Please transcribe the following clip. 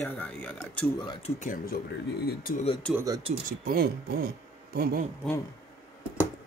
I got two cameras over there. You got two, I got two, I got two. See, boom, boom, boom, boom, boom.